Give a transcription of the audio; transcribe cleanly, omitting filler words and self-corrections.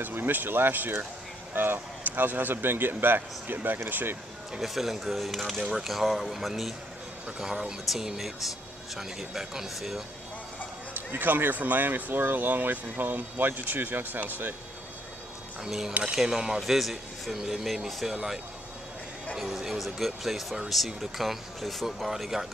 We missed you last year. How's it been getting back into shape? I've been feeling good. You know, I've been working hard with my knee, working hard with my teammates, trying to get back on the field. You come here from Miami, Florida, a long way from home. Why'd you choose Youngstown State? I mean, when I came on my visit, you feel me, they made me feel like it was a good place for a receiver to come play football. They got